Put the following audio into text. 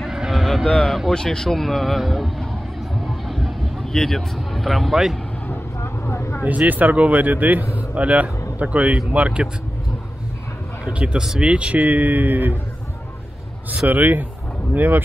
Да, очень шумно едет трамвай. И здесь торговые ряды, а-ля такой маркет. Какие-то свечи, сыры. Мне вообще